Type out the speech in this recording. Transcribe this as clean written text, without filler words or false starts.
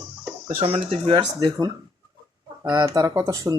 তো সম্মানিত ভিউয়ার্স, দেখুন তারা কত সুন্দর।